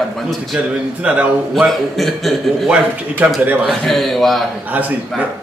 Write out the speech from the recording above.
Advantage. No Take advantage nti na da wife etwa mpɛdɛ ma. Waa. Aha sei. Na.